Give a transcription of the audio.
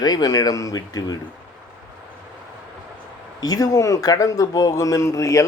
இறைவனிடம் விட்டுவிடு. இதுவும் கடந்து போகும் என்று.